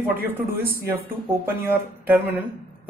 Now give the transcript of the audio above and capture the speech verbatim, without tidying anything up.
What you have to do is you have to open your terminal.